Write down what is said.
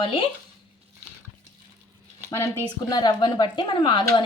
మనం తీసుకున్న రవ్వను బట్టి మనం ఆలు.